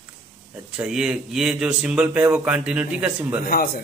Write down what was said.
अच्छा, ये जो सिंबल पे है वो कंटिन्यूटी का सिंबल है। हाँ सर।